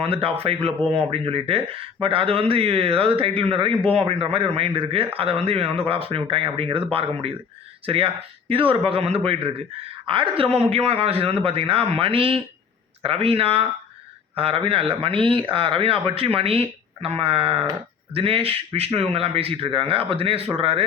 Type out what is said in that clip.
வந்து டாப் 5க்குள்ளே போவோம் அப்படின்னு சொல்லிட்டு. பட் அது வந்து ஏதாவது டைட்டில் வின்னர் வரைக்கும் போவோம் அப்படின்ற மாதிரி ஒரு மைண்ட் இருக்குது. அதை வந்து இவங்க வந்து கொலாப்ஸ் பண்ணி விட்டாங்க அப்படிங்கிறது பார்க்க முடியுது. சரியா? இது ஒரு பக்கம் வந்து போயிட்டுருக்கு. அடுத்து ரொம்ப முக்கியமான கான்வர்சேஷன் வந்து பார்த்தீங்கன்னா மணி, ரவீனா, ரவீனா இல்லை மணி, ரவீனா பற்றி மணி, நம்ம தினேஷ், விஷ்ணு இவங்கெல்லாம் பேசிகிட்டு இருக்காங்க. அப்போ தினேஷ் சொல்கிறாரு.